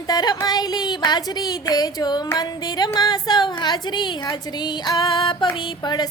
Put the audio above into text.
માયલી બાજરી દેજો, મંદિરમાં સૌ હાજરી, હાજરી આપવી પડશે.